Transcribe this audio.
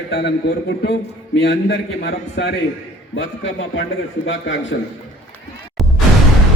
పెట్టాలని కోరుకుంటూ మీ అందరికీ మరొకసారి బతుకమ్మ పండుగ శుభాకాంక్షలు.